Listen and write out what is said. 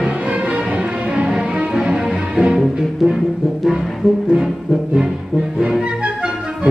(no speech)